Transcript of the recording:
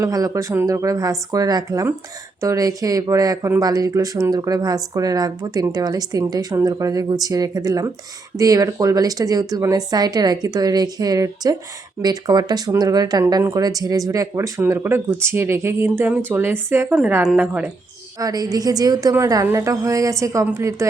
ভালো করে সুন্দর করে ভাঁজ করে রাখলাম। তো রেখে এরপরে এখন বালিশগুলো সুন্দর করে ভাঁজ করে রাখবো। তিনটে বালিশ তিনটেই সুন্দর করে যে গুছিয়ে রেখে দিলাম। দিয়ে এবার কোল বালিশটা যেহেতু মানে সাইডে রাখি, তো রেখে হচ্ছে বেড কভারটা সুন্দর করে টান টান করে ঝেড়ে ঝুড়ে একবারে সুন্দর করে গুছিয়ে রেখে কিন্তু আমি চলে এসেছি এখন রান্নাঘরে। আর এইদিকে যেহেতু আমার রান্নাটা হয়ে গেছে কমপ্লিট, তো।